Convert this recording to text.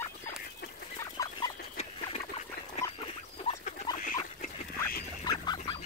(no speech)